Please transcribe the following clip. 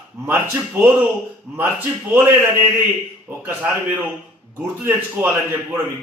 మర్చిపోదు, మర్చిపోలేదనేది ఒక్కసారి మీరు గుర్తు తెచ్చుకోవాలని చెప్పి కూడా.